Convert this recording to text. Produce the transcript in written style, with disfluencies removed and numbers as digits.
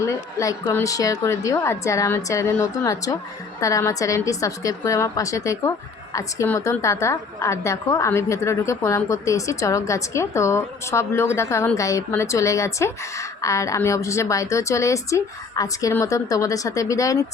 Like, comment, share করে দিও। আর যারা আমার চ্যানেলে নতুন আছো, তারা আমার চ্যানেলটি সাবস্ক্রাইব করে আমার পাশে থেকো। আজকের মতন টাটা। আর দেখো, আমি ভেতরে ঢুকে প্রণাম করতে এসেছি চড়ক গাছকে। তো সব লোক দেখো এখন গায়েব, মানে চলে গেছে। আর আমি অবশেষে বাড়িতেও চলে এসেছি। আজকের মতন তোমাদের সাথে বিদায় নিচ্ছি।